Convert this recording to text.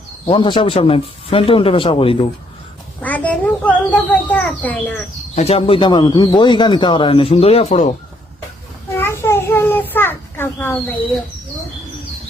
অখন পেশাব পেশাব নাই, প্যান্টে উন্টে পেশাব করি দেও। বাদে নু কোনটা বইতে পারতায় না। আচ্ছা, আমি বইতাম পারমু। তুমি বই ইখান ইতা করায় না, সুন্দরিয়া পড়ো। পড়া শেষ হলে ফাঁকা পাও ভাইও।